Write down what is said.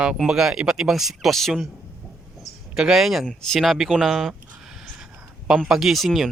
Kumbaga, iba't ibang sitwasyon. Kagaya niyan, sinabi ko na pampagising yun.